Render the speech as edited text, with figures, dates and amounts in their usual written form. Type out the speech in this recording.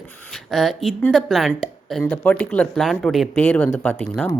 இந்த பிளான்ட், இந்த பர்டிகுலர் பிளான்ட்டுடைய பேர் வந்து பார்த்திங்கன்னா.